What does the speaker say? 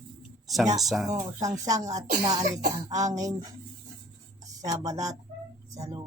Sangsang. Oh, sangsang at inaalis ang hangin sa balat, sa loob.